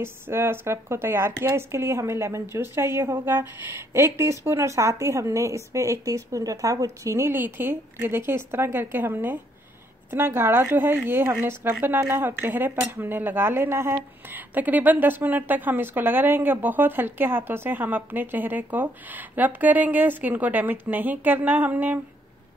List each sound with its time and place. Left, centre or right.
0.0 s a woman's voice: right